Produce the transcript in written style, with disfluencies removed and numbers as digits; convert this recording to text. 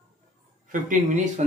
15 minutes.